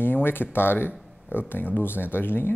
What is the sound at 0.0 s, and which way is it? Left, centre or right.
Speech, left.